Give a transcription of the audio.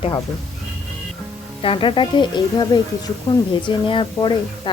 হবে। ডাঁটাটাকে এইভাবে কিছুক্ষণ ভেজে নেওয়ার পরে।